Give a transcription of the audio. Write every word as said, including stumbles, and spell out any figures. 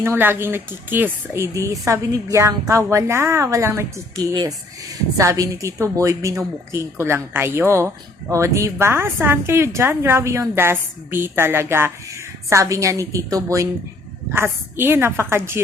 Sinong laging nagkikiss? Ay di, sabi ni Bianca, wala, walang nagkikiss. Sabi ni Tito Boy, binubuking ko lang kayo. O, di ba? Saan kayo dyan? Grabe yung Das B talaga. Sabi nga ni Tito Boy, as in, napaka.